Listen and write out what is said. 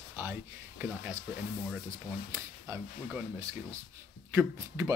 I cannot ask for any more at this point. We're going to miss Skittles. Goodbye.